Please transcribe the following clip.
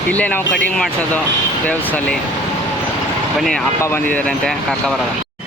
ಇಲ್ಲೇ ನಾವು ಕಟಿಂಗ್ ಮಾಡಿಸೋದು ವೇವ್ಸಲ್ಲಿ. ಬನ್ನಿ, ಅಪ್ಪ ಬಂದಿದ್ದಾರೆ ಅಂತೆ, ಕರ್ಕೊಬರೋದ.